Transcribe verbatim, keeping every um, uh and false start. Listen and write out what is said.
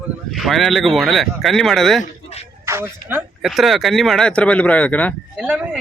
വയനാട്ടിലേക്ക് പോകണം അല്ലേ? കന്നിമാടത് എത്ര കന്നിമാട? എത്ര പല്ല് പ്രായം? எல்லாமே.